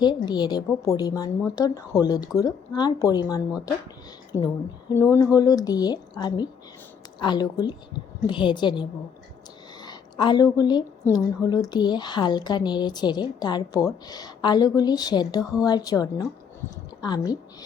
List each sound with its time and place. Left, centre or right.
0.0 s a woman's voice: centre